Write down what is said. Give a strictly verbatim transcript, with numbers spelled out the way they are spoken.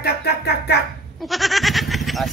Kak kak kak kak.